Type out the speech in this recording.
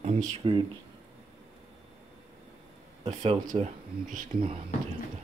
Unscrewed the filter. I'm just going to undo the